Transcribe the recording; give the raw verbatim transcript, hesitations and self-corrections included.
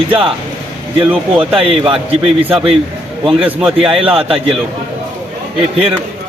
બીજા જે લોકો હતા એ વાઘજીભાઈ વિસાભાઈ કોંગ્રેસમાંથી આવેલા હતા જે લોકો, એ ફેર.